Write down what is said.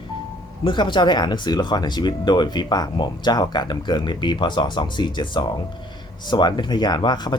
เมื่อข้าพเจ้าได้อ่านหนังสือละครแห่งชีวิตโดยฝีปากหม่อมเจ้าอากาศดำเกิงในปีพ.ศ. 2472 สวรรค์เป็นพยานว่าข้าพ